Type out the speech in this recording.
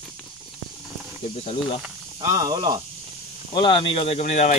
Que te saluda. Ah, hola. Hola amigos de Comunidad.